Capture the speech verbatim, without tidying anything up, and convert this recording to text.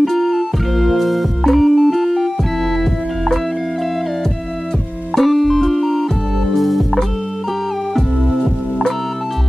(no speech)